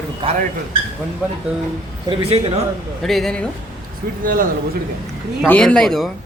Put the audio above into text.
ಖಾರ ಇಟ್ಟು. ಬಂದು ಬಂತು. ಸರಿ, ಬಿಸಿ ಐತೇನೋ? ನೋಡಿ, ಇದೇನಿದು? ಸ್ವೀಟ್ ಇದೆಯಲ್ಲ, ಅದಲ್ಲ ಬುಸುಡಿಗೆ. ಏನಿಲ್ಲ ಇದು.